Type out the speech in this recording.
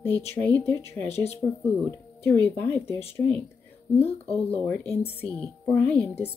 They trade their treasures for food to revive their strength. Look, O Lord, and see, for I am